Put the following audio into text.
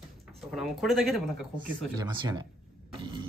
そう、ほらもうこれだけでもなんか高級そうじゃん。いや、間違いない。